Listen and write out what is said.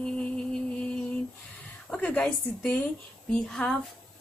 Okay guys, today we have